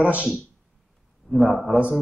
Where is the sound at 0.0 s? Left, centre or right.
Right.